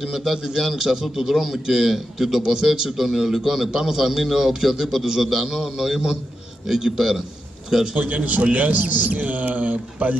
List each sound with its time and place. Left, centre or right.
0.0 s a man's voice: centre
7.9 s a man's voice: right